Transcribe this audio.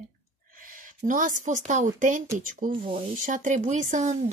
Nu ați fost autentici cu voi și a trebuit să